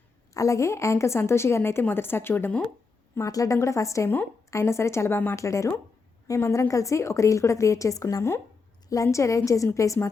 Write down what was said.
అలాగే యాంకర్ సంతోషి గారిని అయితే మొదటిసారి చూడడము, మాట్లాడడం కూడా ఫస్ట్ టైము. అయినా సరే చాలా బాగా మాట్లాడారు. మేమందరం కలిసి ఒక రీల్ కూడా క్రియేట్ చేసుకున్నాము. లంచ్ అరేంజ్ చేసిన ప్లేస్.